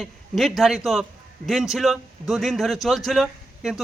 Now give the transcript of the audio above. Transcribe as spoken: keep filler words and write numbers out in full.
নির্ধারিত দিন ছিল, দুদিন ধরে চলছিল, কিন্তু।